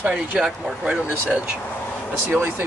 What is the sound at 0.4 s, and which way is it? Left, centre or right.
Speech, centre.